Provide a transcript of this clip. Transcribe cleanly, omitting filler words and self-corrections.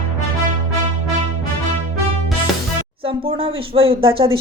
संपूर्ण विश्व युद्धाच्या.